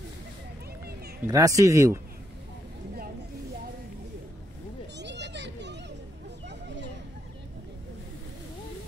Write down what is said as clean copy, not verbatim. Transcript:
Grassy view.